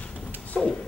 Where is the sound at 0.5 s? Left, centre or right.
Centre.